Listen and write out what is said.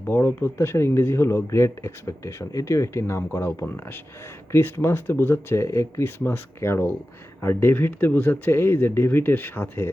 বড় প্রত্যাশার ইংরেজি হলো গ্রেট এক্সপেকটেশন, এটিও একটি নাম করা উপন্যাস। ক্রিসমাসতে বোঝাচ্ছে এ ক্রিসমাস ক্যারল, আর ডেভিডতে বোঝাচ্ছে এই যে ডেভিডের সাথে।